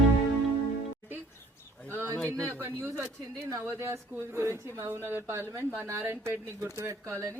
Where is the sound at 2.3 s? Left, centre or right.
Right.